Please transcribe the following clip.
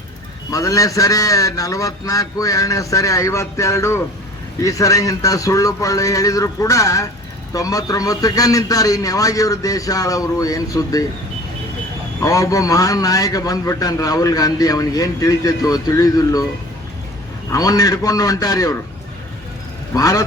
ಮೊದಲನೇ ಸರಿ 44, ಎರಡನೇ ಸರಿ 52, ಈ ಸರಿ ಇಂಥ ಸುಳ್ಳು ಪಳ್ಳು ಹೇಳಿದ್ರು ಕೂಡ 99ಕ್ಕೆ ನಿಂತಾರೆ. ಇನ್ನು ಯಾವಾಗ ಇವರು ದೇಶ ಆಳವರು, ಏನು ಸುದ್ದಿ? ಅವೊಬ್ಬ ಮಹಾನ್ ನಾಯಕ ಬಂದ್ಬಿಟ್ಟನ್ ರಾಹುಲ್ ಗಾಂಧಿ, ಅವನಿಗೇನು ತಿಳಿತೈತೋ ತಿಳಿದಿಲ್ಲೋ, ಅವನ್ನ ಹಿಡ್ಕೊಂಡು ಹೊಂಟಾರಿ ಅವರು. ಭಾರತ.